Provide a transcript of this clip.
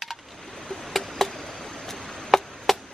(no speech)